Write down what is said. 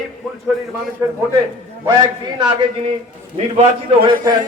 ফুলছড়ির মানুষের ভোটে কয়েকদিন আগে যিনি নির্বাচিত হয়েছেন।